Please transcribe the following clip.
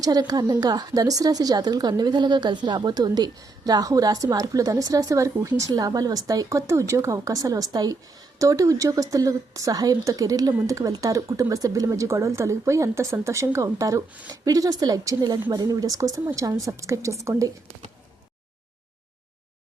సంచారం కారణంగా ధనుసు రాశి జాతకులకు అన్ని విధాలుగా కలిసి రాబోతుంది. రాహు రాశి మార్పులు ధనుసు రాశి వారికి ఊహించిన లాభాలు వస్తాయి. కొత్త ఉద్యోగ అవకాశాలు వస్తాయి. తోటి ఉద్యోగస్తుల సహాయంతో కెరీర్లో ముందుకు వెళ్తారు. కుటుంబ సభ్యుల మధ్య గొడవలు తొలగిపోయి అంత సంతోషంగా ఉంటారు. వీడియో నచ్చితే లైక్ చేయండి. ఇలాంటి మరిన్ని వీడియోస్ కోసం మా ఛానల్ సబ్స్క్రైబ్ చేసుకోండి.